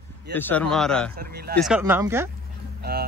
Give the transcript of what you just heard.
ये शर्मा रहा है। इसका नाम क्या है?